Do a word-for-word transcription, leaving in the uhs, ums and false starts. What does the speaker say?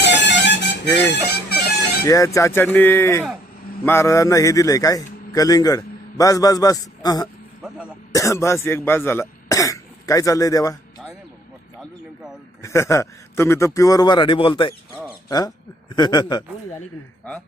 हे या चाचांनी महाराजांना हे दिलंय काय, कलिंगड. बस बस बस, अहं. बस, एक बस झाला. काय चाललंय देवा? काय नाही बाबा, चालू नेमकं. तुम्ही तर प्युअर मराठी बोलताय. हा? दोन्ही झाली की नाही? हा?